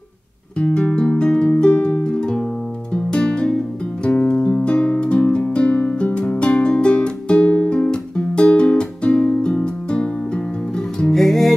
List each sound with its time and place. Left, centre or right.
0.6 s music: centre